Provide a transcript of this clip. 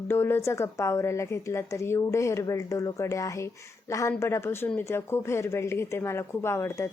डोलोचा कप्पा आवरायला घेतला तर एवढे हेअरबेल्ट डोलोकडे आहे. लहानपणापासून मी तिला खूप हेअरबेल्ट घेते, मला खूप आवडतात.